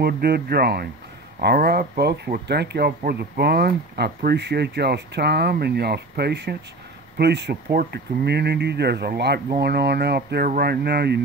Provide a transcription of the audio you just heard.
We'll do a drawing. All right, folks. Well, thank y'all for the fun. I appreciate y'all's time and y'all's patience. Please support the community. There's a lot going on out there right now. You